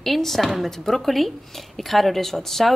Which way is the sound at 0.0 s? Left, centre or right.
Centre.